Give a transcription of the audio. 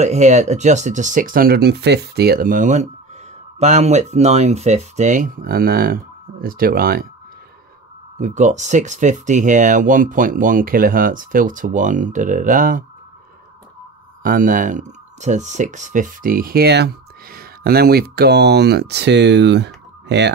Here, adjusted to 650 at the moment. Bandwidth 950, and let's do it right. We've got 650 here, 1.1 kilohertz, filter 1, da da da. And then to 650 here. And then we've gone to here.